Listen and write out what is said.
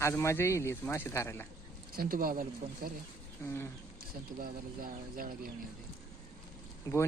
आज मजा येईल मासे धरायला. संतू बाबाला फोन कर रे. संतू बाबाला जाळ जाळ घेऊन येऊ दे. बोन.